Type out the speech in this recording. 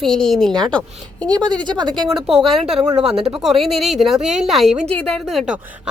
Feel ചെയ്യുന്നില്ല കേട്ടോ. ഇനിയിപ്പോൾ തിരിച്ച് പതുക്കെ അങ്ങോട്ട് പോകാനായിട്ട് ഇറങ്ങുള്ളൂ. വന്നിട്ടിപ്പോൾ കുറേ നേരം ഇതിനകത്ത് ഞാൻ ലൈവും ചെയ്തായിരുന്നു കേട്ടോ.